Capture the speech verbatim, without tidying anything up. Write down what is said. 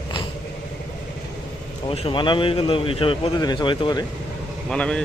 অবশ্য মানামি কিন্তু হিসাবে প্রতিদিনই চালাইতে পারে। মানামি।